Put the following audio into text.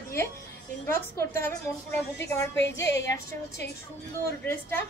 দিয়ে ইনবক্স করতে হবে মনপুরা বুটিক আমার পেজে। এই আসছে হচ্ছে এই সুন্দর ড্রেসটা।